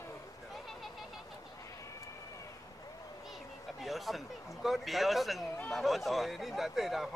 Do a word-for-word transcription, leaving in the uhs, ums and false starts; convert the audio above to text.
啊，袂晓耍，袂晓耍嘛无法度啊。你内底啦。